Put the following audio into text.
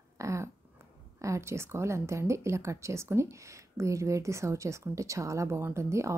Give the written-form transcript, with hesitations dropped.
Add చేసుకోవాలి, అంతే అండి. ఇలా కట్ చేసుకుని వేడి వేడిది సర్వ్ చేసుకుంటే చాలా బాగుంటుంది.